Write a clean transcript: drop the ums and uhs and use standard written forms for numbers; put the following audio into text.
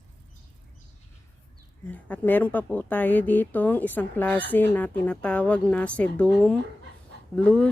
At meron pa po tayo ditong isang klase na tinatawag na Sedum Blue.